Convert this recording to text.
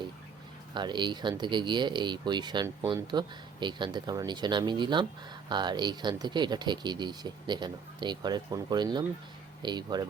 আর এইখান থেকে গিয়ে এই পজিশান পর্যন্ত এইখান থেকে আমরা নিচে নামিয়ে দিলাম, আর এইখান থেকে এটা ঠেকিয়ে দিয়েছি। দেখে নাও, এই ঘরে ফোন করে নিলাম, এই ঘরে।